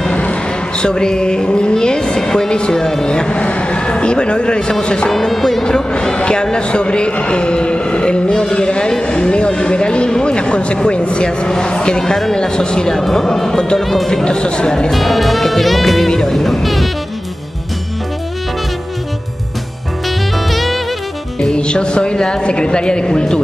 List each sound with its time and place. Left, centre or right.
0.1 s music: left; by 2.5 s centre
2.5 s a man's voice: centre
5.1 s a man's voice: centre
14.9 s music: centre
20.4 s saxophone: centre
21.4 s speech: centre